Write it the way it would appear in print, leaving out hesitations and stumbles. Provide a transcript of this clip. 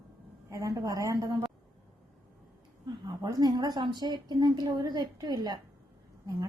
ഏതാണ്ട് പറയാണ്ടെന്നും. അവൾ നിങ്ങളെ സംശയിക്കുന്നെങ്കിൽ ഒരു തെറ്റുമില്ല. നിങ്ങൾ.